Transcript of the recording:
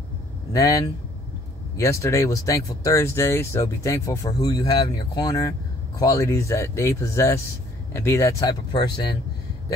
And then yesterday was Thankful Thursday, so be thankful for who you have in your corner, qualities that they possess, and be that type of person.